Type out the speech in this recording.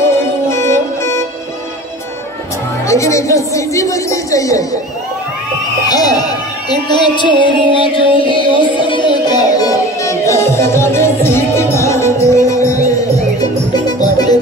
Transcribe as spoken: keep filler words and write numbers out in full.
लेकिन एक बार सीटी बजनी चाहिए। हाँ, इना छोरुआ जोलियो संग गाए, सीटी मार दे।